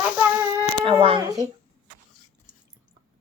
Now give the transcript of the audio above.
เอาวางสิ